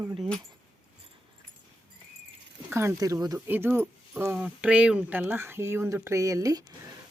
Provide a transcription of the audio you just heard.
ನೋಡಿ, ಕಾಣ್ತಿರ್ಬೋದು. ಇದು ಟ್ರೇ ಉಂಟಲ್ಲ, ಈ ಒಂದು ಟ್ರೇಯಲ್ಲಿ.